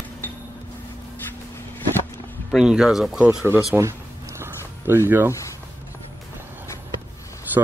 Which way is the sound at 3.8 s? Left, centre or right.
Right.